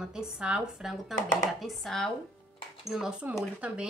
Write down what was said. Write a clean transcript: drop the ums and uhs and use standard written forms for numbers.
Tem sal, o frango também já tem sal. E no nosso molho também.